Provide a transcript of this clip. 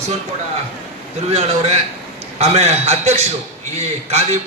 ಬಸವನಗೌಡ ತುರ್ವಿಹಾಳ್ ಅವರೇ, ಆಮೇಲೆ ಅಧ್ಯಕ್ಷರು ಈ ಖಾದಿ.